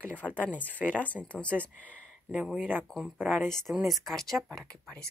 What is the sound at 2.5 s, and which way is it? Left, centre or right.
Speech, centre.